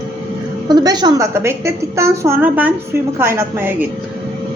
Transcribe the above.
Bunu 5-10 dakika beklettikten sonra ben suyumu kaynatmaya geçiyorum.